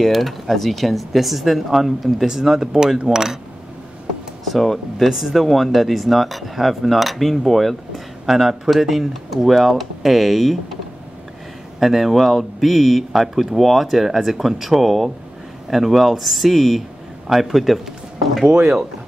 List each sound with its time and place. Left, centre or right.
0.0 s speech: centre
4.5 s speech: centre
11.8 s speech: centre
18.5 s speech: right